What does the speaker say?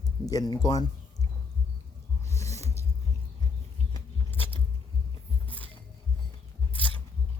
เย็นก่อน